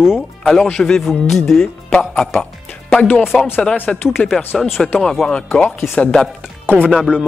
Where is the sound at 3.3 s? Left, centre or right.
Centre.